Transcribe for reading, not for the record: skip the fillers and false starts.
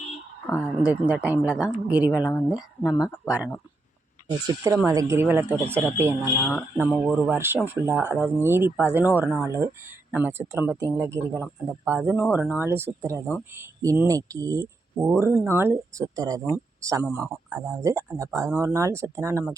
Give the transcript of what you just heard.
இந்த டைமில் தான் கிரிவலம் வந்து நம்ம வரணும். இந்த சித்திரை மாத கிரிவலத்தோட சிறப்பு என்னென்னா, நம்ம ஒரு வருஷம் ஃபுல்லாக, அதாவது மீதி 11 நாள் நம்ம சுற்றுறோம் பார்த்தீங்களா கிரிவலம், அந்த 11 நாள் சுற்றுறதும் இன்றைக்கி ஒரு நாள் சுற்றுறதும் சமமாகும். அதாவது அந்த 11 நாள் சுற்றினா நமக்கு.